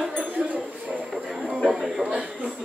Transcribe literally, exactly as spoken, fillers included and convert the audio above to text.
รถเมล์รถเมล์